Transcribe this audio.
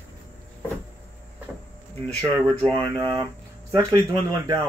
And to show you we're drawing, it's actually dwindling down.